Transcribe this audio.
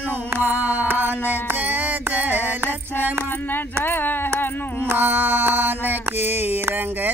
हनुमान, जय जय लक्ष्मण जय हनुमान। के रंग।